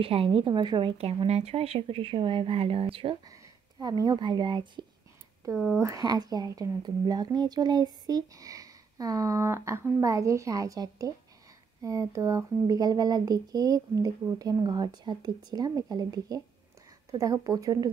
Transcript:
Shiny, তোমরা সবাই কেমন আছো? আশা করি সবাই ভালো আছো। তো আমিও ভালো আছি। তো আজকে আর একটা নতুন ব্লগ নিয়ে চলে এসেছি। এখন বাজে 4:30। তো এখন বিকালবেলার দিকে ঘুম থেকে উঠে আমি ঘর ঝাড় দিচ্ছিলাম বিকালের দিকে। তো দেখো প্রচণ্ড।